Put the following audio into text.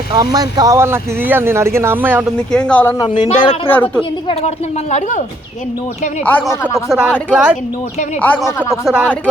ఆ అమ్మాయిని కావాలి నాకు ఇది అని నేను అడిగిన అమ్మాయి అంటుంది నీకేం కావాలని నన్ను ఇండైరెక్ట్గా అడుగుతుంది. ఎందుకు విడగొడుతున్నాడు మనల్ని అడుగు. ఏ నోట్లో ఏమైనా ఒకసారి ఆయన అడుగు. ఏ నోట్లో ఏమైనా ఒకసారి ఆయన అడుగు.